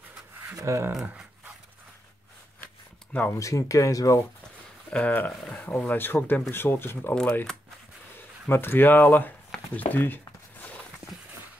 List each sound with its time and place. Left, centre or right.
0.6 s speech: right
2.6 s zipper: left
3.3 s speech: left
4.9 s speech: centre
8.5 s speech: left